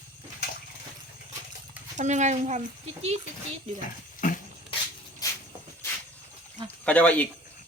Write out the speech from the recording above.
ทำยังไงลุงพันธุ์ จี๊ดจี๊ดจี๊ดจี๊ดอยู่แบบ ก็จะว่าอีก